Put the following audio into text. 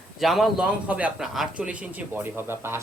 জামার লং হবে আপনার 48 ইঞ্চি, বডি হবে আপনার।